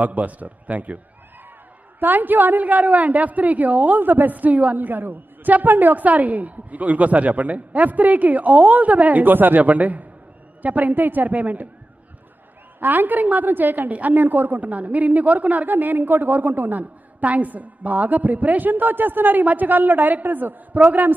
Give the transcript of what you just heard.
Blockbuster. Thank you. Thank you Anil గారు. And F3కి all the best you Anil గారు. చెప్పండి ఒకసారి. ఇంకోసారి చెప్పండి. F3కి all the best. ఇంకోసారి చెప్పండి. చెప్పరు, ఇంతే ఇచ్చారు పేమెంట్. యాంకరింగ్ మాత్రం చేయకండి అని నేను కోరుకుంటున్నాను. మీరు ఇన్ని కోరుకున్నారుగా, నేను ఇంకోటి కోరుకుంటూ ఉన్నాను. Thanks. బాగా ప్రిపరేషన్తో వచ్చేస్తున్నారు ఈ మధ్యకాలంలో డైరెక్టర్స్ ప్రోగ్రామ్స్.